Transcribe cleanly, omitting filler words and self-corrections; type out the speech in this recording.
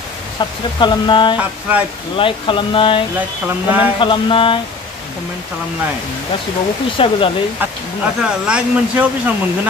Subscribe खालामनाय, subscribe, like खालामनाय, like खालामनाय, कमेन्ट खालामनाय, कमेन्ट खालामनाय, गासिबावबो फैसा गोजालै। आচ্ছা, लाइक मोनसेयाव बेसेबां मोनगोन?